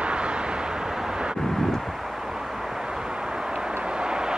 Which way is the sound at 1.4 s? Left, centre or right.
Centre.